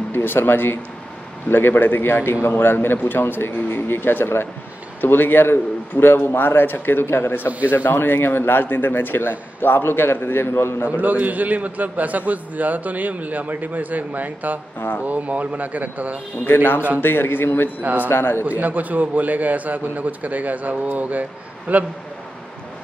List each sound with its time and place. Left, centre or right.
0.1 s a man's voice: left
11.0 s a man's voice: right
16.4 s a man's voice: left
18.4 s a man's voice: right